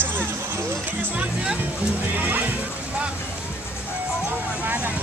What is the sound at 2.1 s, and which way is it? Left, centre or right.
Music, right.